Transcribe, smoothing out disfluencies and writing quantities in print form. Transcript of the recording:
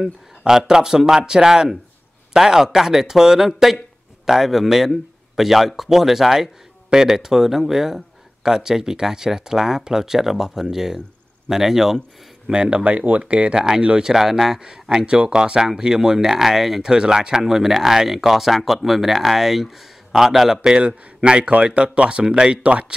ទ្រព្យសម្បត្តិច្រើន តែឱកាសដែលធ្វើហ្នឹងតិច តែវាមានប្រយោជន៍ខ្ពស់ ដោយសារពេលដែលធ្វើហ្នឹងវាកើតចេញពីការជ្រះថ្លាផ្លូវចិត្តរបស់ផងយើង មែនទេញោម? មិនដើម្បីអួតគេថាអញលុយច្រើនណាស់ អញចូលកសាងពហិមួយម្នាក់ឯង អញធ្វើសាលាឆាន់មួយម្នាក់ឯង អញកសាងកុដិមួយម្នាក់ឯង អត់ដល់ពេលថ្ងៃក្រោយទៅទាស់សម្ដីទាស់។